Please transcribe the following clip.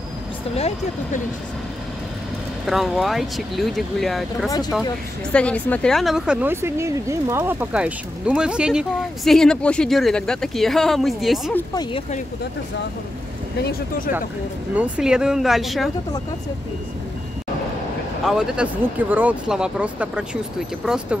Представляете это количество? Трамвайчик, люди гуляют. Красота. Вообще. Кстати, несмотря на выходной, сегодня людей мало пока еще. Думаю, все они на площади рынок, да, такие, а мы здесь. А может, поехали куда-то за город. Для них же тоже так, это город. Ну, следуем дальше. Вот эта локация, в принципе. А вот это звуки Вроцлава, просто прочувствуйте. Просто.